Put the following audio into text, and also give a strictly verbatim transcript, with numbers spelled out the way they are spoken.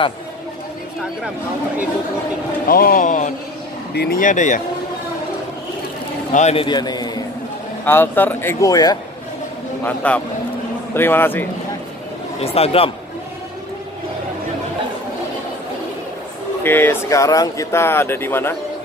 Instagram Alter Ego Clothing. Oh, di ininya ada ya? Oh, ini dia nih. Alter Ego ya. Mantap. Terima kasih. Instagram. Oke, sekarang kita ada di mana?